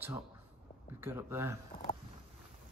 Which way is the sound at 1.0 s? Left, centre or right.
Centre.